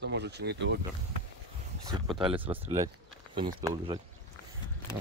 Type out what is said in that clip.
Хто може чинити опір? Всех пытались расстрелять, кто не успел убежать.